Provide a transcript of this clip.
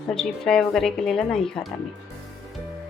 Deep fry वगैरे केलेलं नाही खात आम्ही.